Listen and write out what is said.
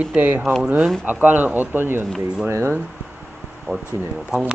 이때의 how는 아까는 어떤이었는데 이번에는 어찌네요.